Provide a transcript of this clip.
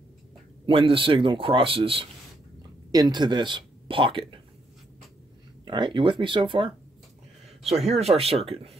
when the signal crosses into this pocket. All right, you with me so far? So here's our circuit.